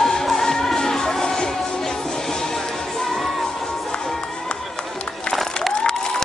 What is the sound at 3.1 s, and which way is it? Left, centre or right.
Music, centre.